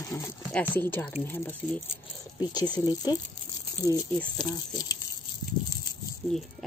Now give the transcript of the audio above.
ऐसे ही झाड़ने हैं बस, ये पीछे से लेके ये इस तरह से ये।